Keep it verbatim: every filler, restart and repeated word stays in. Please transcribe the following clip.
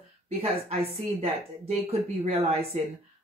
Because I see that they could be realizing.